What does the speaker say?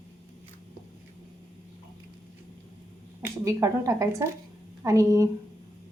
असं बी काढून टाकायचं आणि.